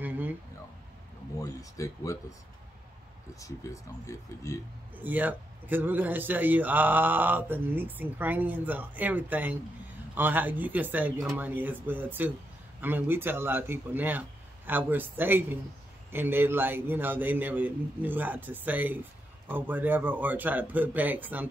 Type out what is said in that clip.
You know, the more you stick with us, the cheaper it's gonna get for you. Yep, because we're gonna show you all the nooks and crannies on everything, on how you can save your money as well too. I mean, we tell a lot of people now how we're saving, and they like, you know, they never knew how to save or whatever, or try to put back something.